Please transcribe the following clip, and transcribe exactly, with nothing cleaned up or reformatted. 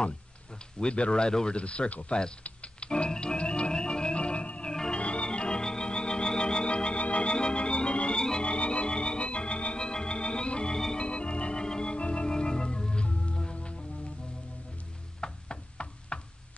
On. We'd better ride over to the circle fast.